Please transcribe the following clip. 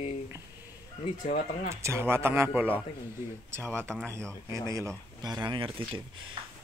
Ini Jawa Tengah. Jawa Tengah, bolo. Ngendi? Jawa Tengah yo, ngene iki lho. Barangnya ngerti dhewe.